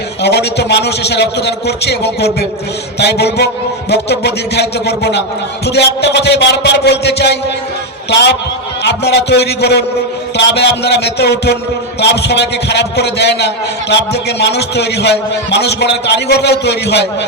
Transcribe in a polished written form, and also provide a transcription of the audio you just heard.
অগণিত মানুষ এসে রক্তদান করছে এবং করবে। তাই বলবো, বক্তব্য দীর্ঘায়িত করব না, শুধু একটা কথাই বারবার বলতে চাই, ক্লাব আপনারা তৈরি করুন, ক্লাবে আপনারা মেতে উঠুন। ক্লাব সবাইকে খারাপ করে দেয় না, ক্লাব থেকে মানুষ তৈরি হয়, মানুষ গড়ার কারিগররাও তৈরি হয়।